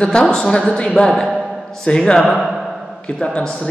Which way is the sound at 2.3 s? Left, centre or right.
Centre.